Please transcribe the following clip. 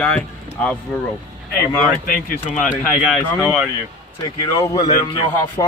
Guy, Alvaro. Hey Mark, thank you so much. Hi guys, how are you? Take it over, let them know how far.